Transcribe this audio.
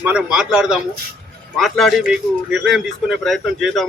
మనం మాట్లాడదాము, మాట్లాడి మీకు నిర్ణయం తీసుకునే ప్రయత్నం చేద్దాం.